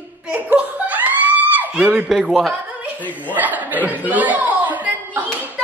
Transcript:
Big one. Really big what? Big what? The needle. The needle.